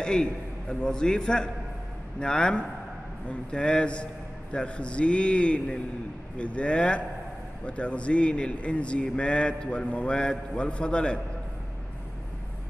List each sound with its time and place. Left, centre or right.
0.0 s a man's voice: centre